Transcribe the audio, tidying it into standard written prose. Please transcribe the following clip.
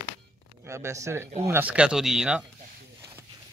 Dovrebbe essere una scatolina.